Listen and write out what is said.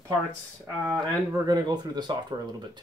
parts, and we're going to go through the software a little bit too.